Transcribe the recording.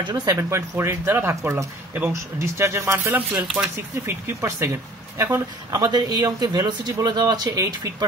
জন্য 7.48 দ্বারা ভাগ করলাম এবং ডিসচার্জের মান পেলাম 12.63 feet cube per second। এখন আমাদের এই অঙ্কে ভেলোসিটি বলে দেওয়া আছে 8 ফিট পার।